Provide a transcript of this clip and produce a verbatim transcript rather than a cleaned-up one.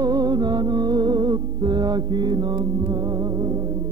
Buonanotte a chi non.